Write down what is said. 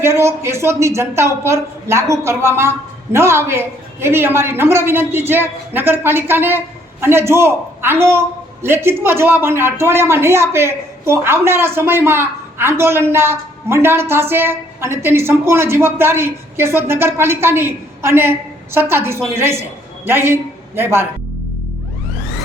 વેરો કેશોદની જનતા ઉપર લાગુ કરવામાં ન આવે એવી અમારી નમ્ર વિનંતી છે નગરપાલિકાને. અને જો આનો લેખિતમાં જવાબ અને અઠવાડિયામાં નહીં આપે તો આવનારા સમયમાં આંદોલનના મંડાણ થશે અને તેની સંપૂર્ણ જવાબદારી કેશોદ નગરપાલિકાની અને સત્તાધીશોની રહેશે. જય હિન્દ, જય ભારત.